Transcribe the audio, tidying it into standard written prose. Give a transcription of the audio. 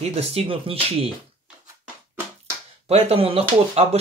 И достигнут ничьей. Поэтому на ход АБ.